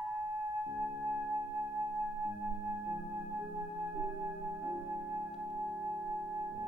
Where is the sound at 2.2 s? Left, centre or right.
Right.